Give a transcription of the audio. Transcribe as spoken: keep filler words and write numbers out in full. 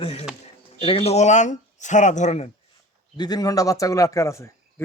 এটা কিন্তু ওলান ছাড়া ধরে নেন, দুই তিন ঘন্টা বাচ্চাগুলো আটকার আছে।